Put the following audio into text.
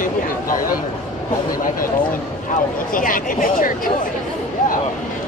However, I would like going out. Yeah, if it's your choice. Yeah.